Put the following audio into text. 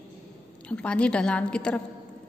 पानी ढलान की तरफ।